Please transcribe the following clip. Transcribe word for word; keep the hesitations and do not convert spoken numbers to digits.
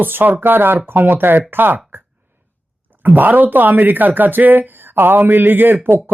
সরকার আর ক্ষমতায় থাক। ভারত ও আমেরিকার কাছে আওয়ামী লীগের পক্ষ।